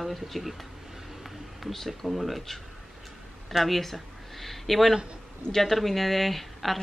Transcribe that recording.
Ese chiquito. No sé cómo lo he hecho. Traviesa. Y bueno, ya terminé de